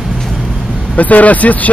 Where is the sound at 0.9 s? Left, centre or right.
Left.